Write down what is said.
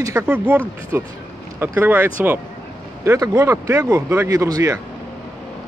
Какой город тут открывается вам. Это город Тэгу, дорогие друзья.